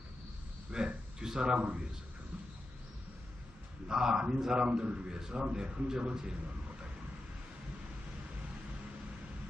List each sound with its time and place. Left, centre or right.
0.7 s speech: centre
3.8 s a man's voice: centre